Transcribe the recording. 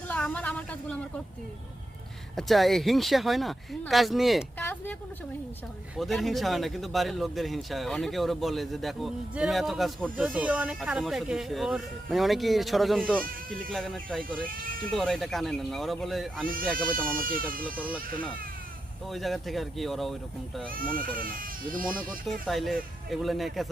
আমার আমার কাজগুলো আমার করতে হইব। আচ্ছা, এই হিংসা হয় না কাজ নিয়ে? কাজ নিয়ে কোনো সময় হিংসা হয় না। ওদের হিংসা হয় না, কিন্তু বাড়ির লোকদের হিংসা হয়। অনেকে ওরা বলে যে দেখো তুমি এত কাজ করতেছো যদি অনেক খারাপ আর তোমার সাথে শুয়ে থাকে, রয়েছে। মানে অনেকেই ষড়যন্ত্র ক্লিক লাগানোর ট্রাই করে, কিন্তু ওরা এটা কানে নেন না। ওরা বলে আমি যদি একা পেতাম আমার কি এই কাজগুলো করা লাগতো না? তো ওই জায়গা থেকে আর কি ওরা ওই রকমটা মনে করে না। যদি মনে করতো তাইলে এগুলো নিয়ে।